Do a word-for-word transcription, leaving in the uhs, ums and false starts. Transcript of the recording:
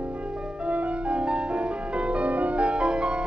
(no speech)